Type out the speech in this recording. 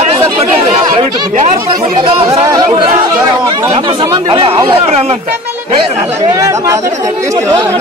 ದಯವಿಟ್ಟು. ನಮ್ಮ ಸಂಬಂಧ ಅಲ್ಲ, ಅವ ಒಬ್ಬರೇ ಅಲ್ಲಂತ.